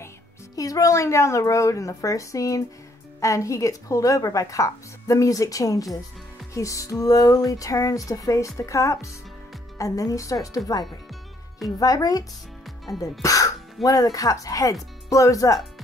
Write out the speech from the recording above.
He's rolling down the road in the first scene, and he gets pulled over by cops. The music changes. He slowly turns to face the cops, and then he starts to vibrate. He vibrates, and then one of the cops' heads blows up.